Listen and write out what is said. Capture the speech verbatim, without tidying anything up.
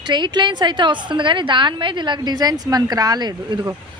Straight lines అయితే వస్తుంది కానీ దాని మీద ఇలాగ డిజైన్స్ మనకు రాలేదు. ఇదిగో.